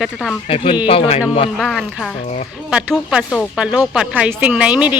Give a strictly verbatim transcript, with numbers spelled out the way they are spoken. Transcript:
ก็จะทำพิธีรดน้ำมนต์บ้านค่ะ อ๋อ ปัดทุกข์ปัดโศกปัดโรคปัดภัยสิ่งไหนไม่ดี